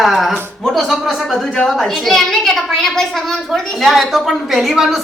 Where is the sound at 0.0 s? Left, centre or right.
Centre.